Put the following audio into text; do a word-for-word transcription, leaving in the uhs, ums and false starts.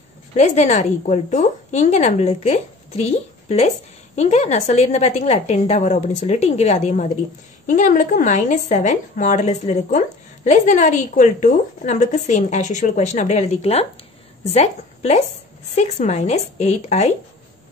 Less than or equal to இங்கே நம்மளுக்கு three plus இங்கே நான் சொல்லியிருந்தேன் பார்த்தீங்களா டென் தான் வரும் அப்படின்னு சொல்லிட்டு இங்கேவே அதே மாதிரி இங்கே நம்மளுக்கு மைனஸ் செவன் மாடலஸில் இருக்கும். Less than or equal to நம்மளுக்கு same as usual question அப்படியே எழுதிக்கலாம். Z plus six minus eight i.